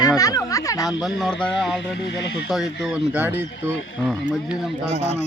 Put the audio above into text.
ನಾನು ಬಂದು ನೋಡಿದಾಗ ಆಲ್ರೆಡಿ ಇದೆಲ್ಲ ಸುಟ್ಟೋಗಿತ್ತು. ಒಂದು ಗಾಡಿ ಇತ್ತು. ನಮ್ಮ ಅಜ್ಜಿ, ನಮ್ಮ ತಾತ, ನಮ್ಮ.